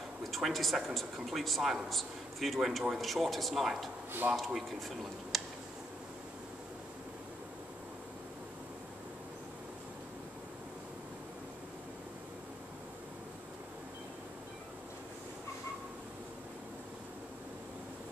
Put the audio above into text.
With 20 seconds of complete silence for you to enjoy the shortest night last week in Finland.